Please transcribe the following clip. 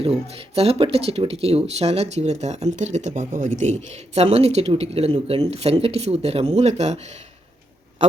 ಸಹಪಠ್ಯ ಚಟುವಟಿಕೆಯು ಶಾಲಾ ಜೀವನದ ಅಂತರ್ಗತ ಭಾಗವಾಗಿದೆ. ಸಾಮಾನ್ಯ ಚಟುವಟಿಕೆಗಳನ್ನು ಸಂಘಟಿಸುವುದರ ಮೂಲಕ.